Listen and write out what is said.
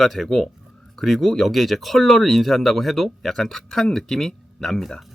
되고, 그리고 여기에 이제 컬러를 인쇄한다고 해도 약간 탁한 느낌이 납니다.